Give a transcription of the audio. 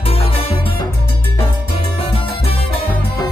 (no speech)